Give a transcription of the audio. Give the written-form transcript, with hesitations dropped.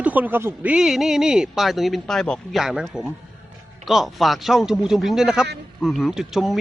ทุกคนมีความสุขนี่นี่นี่ป้ายตรงนี้เป็นป้ายบอกทุกอย่างนะครับผม ก็ฝากช่องชมพูชมพิงด้วยนะครับ จุดชม